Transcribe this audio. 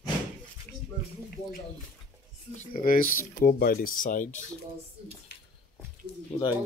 Let's go by the side so that you